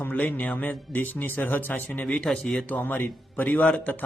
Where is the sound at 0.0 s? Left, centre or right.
Left.